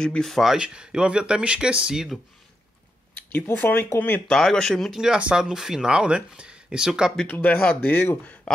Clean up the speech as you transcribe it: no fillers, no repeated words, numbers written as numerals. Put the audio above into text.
Gibi faz. Eu havia até me esquecido. E por falar em comentário, eu achei muito engraçado no final, né? Em seu capítulo derradeiro,